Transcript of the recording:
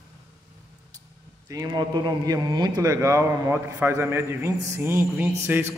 Tem uma autonomia muito legal, uma moto que faz a média de 25, 26